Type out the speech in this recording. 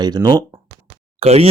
ആയിരുന്നു. കഴിഞ്ഞ.